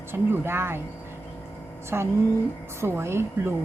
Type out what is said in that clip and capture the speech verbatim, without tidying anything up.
ฉันอยู่ได้ ฉันสวยหรู